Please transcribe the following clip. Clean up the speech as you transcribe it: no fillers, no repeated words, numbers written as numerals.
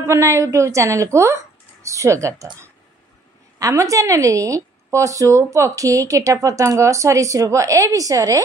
କଳ୍ପନା YouTube ଚ୍ୟାନେଲକୁ ସ୍ୱାଗତ। ଆମ ଚ୍ୟାନେଲରେ ପଶୁ, ପକ୍ଷୀ, କୀଟପତଙ୍ଗ, ସରୀସୃପ ଏ ବିଷୟରେ।